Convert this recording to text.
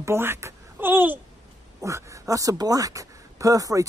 Black. Oh, that's a black perforated.